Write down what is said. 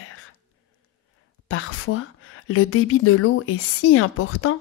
Parfois, le débit de l'eau est si important.